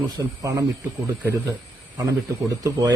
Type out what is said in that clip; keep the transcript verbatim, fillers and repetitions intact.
ഹുസൈൻ പണം ഇട്ട് കൊടുക്കരുത്. പണം ഇട്ട് കൊടുത്തു പോയ.